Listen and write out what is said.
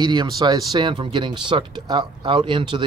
Medium-sized sand from getting sucked out into the